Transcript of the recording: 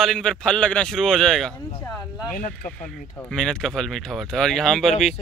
इन पर फल लगना शुरू हो जाएगा। मेहनत का फल मीठा होता है। मेहनत का फल मीठा होता है। और यहाँ पर भी।